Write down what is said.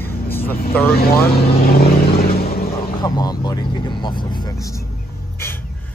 This is the third one. Oh, come on, buddy. Get your muffler fixed.